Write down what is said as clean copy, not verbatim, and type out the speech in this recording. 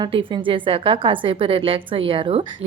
Tiffin చేశాక కాసేపు relax అయ్యారు.